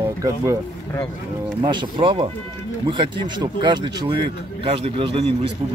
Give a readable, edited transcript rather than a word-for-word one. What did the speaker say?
Как бы наше право. Мы хотим, чтобы каждый человек, каждый гражданин в республике.